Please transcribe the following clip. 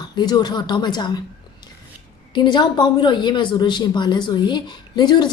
လေးကြိုးထောက်တောင်းမှကြမယ်။ဒီနှစ်ချောင်းပေါင်းပြီးတော့ရေးမယ်ဆိုလို့ရှိရင်ဘာလဲဆိုရင်လေးကြိုးတစ်